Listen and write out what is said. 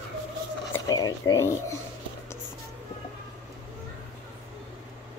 It's very great.